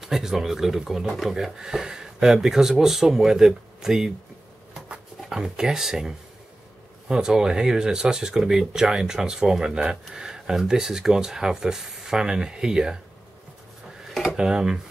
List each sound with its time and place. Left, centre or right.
0.0 s speech: centre
14.2 s speech: centre